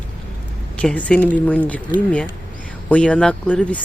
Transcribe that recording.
Gel seni bir mıncıklayayım ya. O yanakları bir.